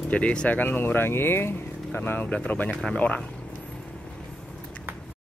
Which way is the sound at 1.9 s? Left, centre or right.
Left.